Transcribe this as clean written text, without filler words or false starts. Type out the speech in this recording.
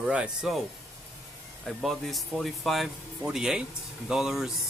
Alright, so I bought this $45, $48.